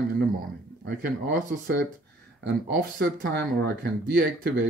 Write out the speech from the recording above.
In the morning. I can also set an offset time, or I can deactivate.